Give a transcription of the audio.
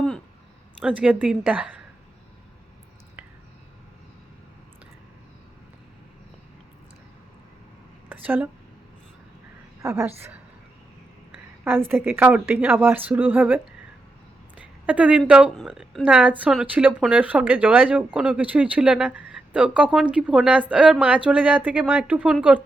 আজকের দিনটা। তো চলো, আবার আজ থেকে কাউন্টিং আবার শুরু হবে। এতদিন তো না ছিল ফোনের সঙ্গে যোগাযোগ, কোনো কিছুই ছিল না। তো কখন কি ফোন আসতো, এবার মা চলে যাওয়া থেকে মা একটু ফোন করতো।